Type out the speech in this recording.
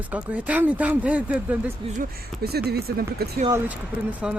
Скакує там і там, де десь біжу. Ось дивіться, наприклад, фіалочку принесла.